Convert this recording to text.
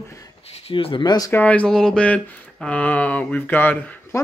Excuse the mess, guys, a little bit. We've got plenty.